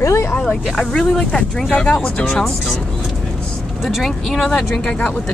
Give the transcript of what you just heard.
Really? I liked it. I really like that drink I got with the chunks. Don't really taste. The drink, you know that drink I got with the